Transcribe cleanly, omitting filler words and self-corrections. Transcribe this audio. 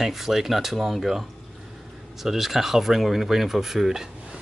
Tank Flake not too long ago. So they're just kind of hovering, waiting for food.